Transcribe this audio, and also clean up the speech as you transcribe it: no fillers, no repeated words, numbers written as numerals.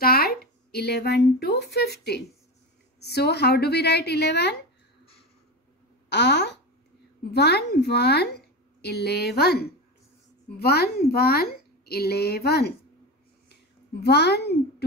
Start 11 to 15. So how do we write 11? 1 1 11. 1 1 11. 1.